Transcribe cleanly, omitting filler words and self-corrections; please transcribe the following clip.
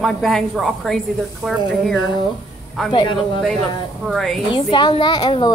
My bangs were all crazy. They're clear up to here. I mean, they look crazy. You found that envelope.